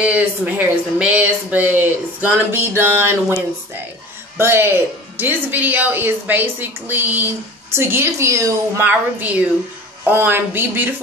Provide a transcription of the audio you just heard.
My hair is a mess, but it's gonna be done Wednesday. But this video is basically to give you my review on BeBeautiful.